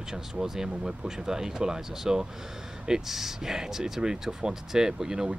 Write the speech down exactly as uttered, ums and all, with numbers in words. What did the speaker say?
A chance towards the end when we're pushing for that equaliser. So it's yeah, it's, it's a really tough one to take, but you know, we